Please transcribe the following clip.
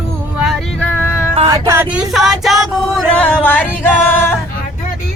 गुरुवारी ग. 8 दिवसाच्या गुरुवारी ग. 8.